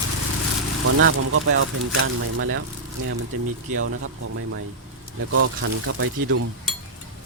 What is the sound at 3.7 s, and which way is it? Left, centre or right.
Speech, right.